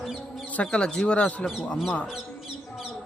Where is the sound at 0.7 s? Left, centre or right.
Centre.